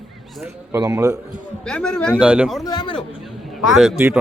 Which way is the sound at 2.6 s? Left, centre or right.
Centre.